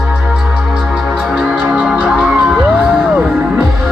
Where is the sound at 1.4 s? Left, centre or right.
Right.